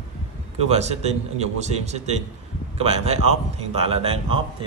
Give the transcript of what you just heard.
Cứ vào setting, ứng dụng Fusim setting, các bạn thấy off, hiện tại là đang off. Thì